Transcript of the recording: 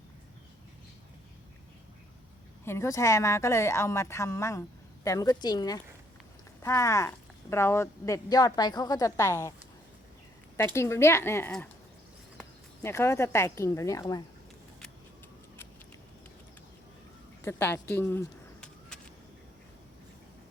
เห็นเขาแชร์มาก็เลยเอามาทำมั่ง แต่มันก็จริงนะ ถ้าเราเด็ดยอดไปเขาก็จะแตก กิ่งแบบเนี้ยเนี่ยเขาก็จะแตกกิ่งแบบเนี้ยออกมา จะแตกกิ่ง